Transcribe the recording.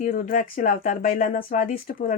रुद्राक्ष लावतात. बैलांना स्वादिष्ट पुरण.